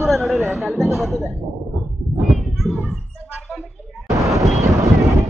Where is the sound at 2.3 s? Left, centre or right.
Centre.